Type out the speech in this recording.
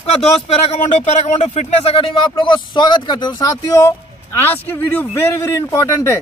आपका दोस्त para commando fitness academy में आप लोगों को स्वागत करते हैं। साथियों, आज की video very very important है।